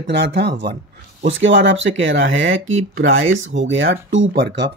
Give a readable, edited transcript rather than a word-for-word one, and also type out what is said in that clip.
कितना था 1। उसके बाद आपसे कह रहा है कि प्राइस हो गया 2 पर कप।